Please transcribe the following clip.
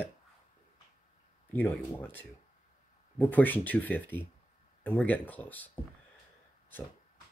You know you want to. We're pushing 250 and we're getting close. So.